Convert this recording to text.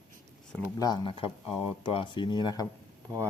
สรุปล่างนะครับ เอาตัวสีนี้นะครับ เพราะว่า